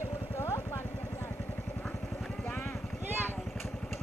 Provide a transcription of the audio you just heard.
บุญเกิดวันจัง ยา ยาอะไร